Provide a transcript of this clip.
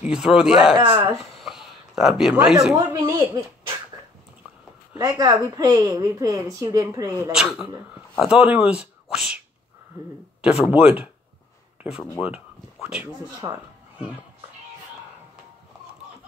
You throw the axe. That'd be amazing. What the wood we need, we like we play, the children play like this. I thought it was whoosh, different wood. Different wood. But this is short.